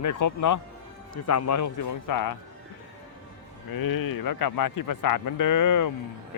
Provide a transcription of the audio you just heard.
ไม่ครบเนาะที่360 องศา นี่แล้วกลับมาที่ปราสาทเหมือนเดิม